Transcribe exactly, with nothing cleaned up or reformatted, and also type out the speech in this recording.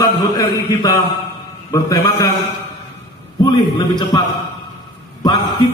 H U T R I kita bertemakan pulih lebih cepat, bangkit.